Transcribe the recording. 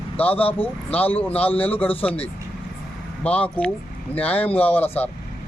దాదాపు 4 నెలలు గడుస్తుంది. మాకు న్యాయం కావాలా సార్.